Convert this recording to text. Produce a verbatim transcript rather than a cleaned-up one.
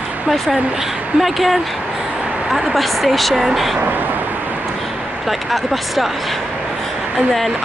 My friend Megan at the bus station, like at the bus stop, and then